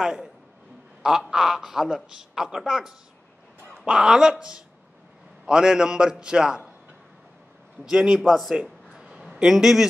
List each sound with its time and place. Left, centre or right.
0.0 s a man's voice: centre
1.3 s a man's voice: centre
7.9 s a man's voice: centre
8.2 s speech: centre
9.0 s a sound: centre